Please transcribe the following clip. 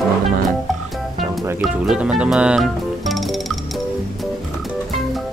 Teman-teman. Kita perbaiki dulu teman-teman.